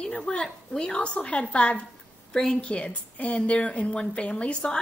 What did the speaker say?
You know what? We also had 5 grandkids, and they're in one family, so